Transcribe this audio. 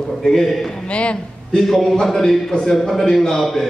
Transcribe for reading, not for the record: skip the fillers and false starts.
Phot ding hi. Amen. Hih kong phat nading, Pasian phat nading la pen.